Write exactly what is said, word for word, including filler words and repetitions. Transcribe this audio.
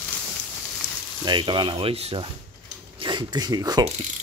Đây các bác nào, ôi giời, kinh khủng.